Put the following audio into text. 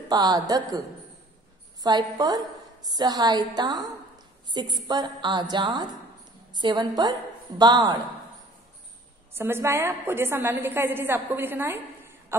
पादक, 5 पर सहायता, 6 पर आजाद, 7 पर बाढ़। समझ में आया आपको? जैसा मैंने लिखा है it is आपको भी लिखना है। अब।